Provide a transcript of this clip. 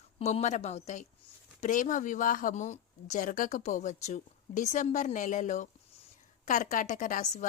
ముమ్మరమవుతాయి. ప్రేమ వివాహము జరగకపోవచ్చు. డిసెంబర్ నెలలో కర్కాటక రాశి.